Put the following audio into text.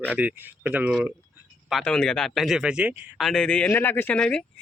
అది కొంచెం పాత ఉంది కదా అట్లా అని చెప్పేసి. అండ్ ఇది ఎన్ని లొకేషన్ ఇది?